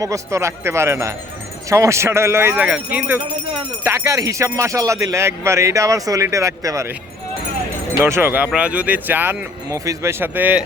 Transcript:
মুখস্থ রাখতে পারে না, সমস্যাটা হলো এই জায়গা। কিন্তু টাকার হিসাব মাশাল্লাহ দিলে একবার এটা আবার সলিডে রাখতে পারে। দর্শক, আপনারা যদি চান মফিজ ভাইয়ের সাথে